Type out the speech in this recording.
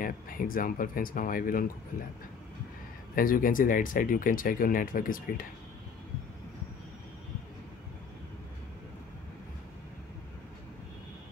App. Example friends, now I will on Google app. Friends, you can see right side you can check your network speed.